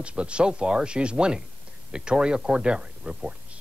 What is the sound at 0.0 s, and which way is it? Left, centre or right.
Speech, right.